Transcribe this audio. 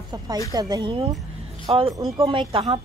सफाई कर रही हूँ और उनको मैं कहाँ।